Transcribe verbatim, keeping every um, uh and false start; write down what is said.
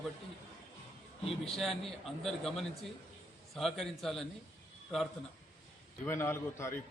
కాబట్టి ఈ విషయాన్ని అందరు గమనించి సహకరించాలని ప్రార్థన. ఇరవై నాలుగో తారీఖు.